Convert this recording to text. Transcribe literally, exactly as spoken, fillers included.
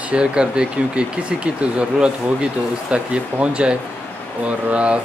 Share कर दे, क्योंकि किसी की तो ज़रूरत होगी तो उस तक ये पहुंच जाए। और।